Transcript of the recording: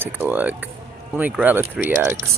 Take a look. Let me grab a 3X.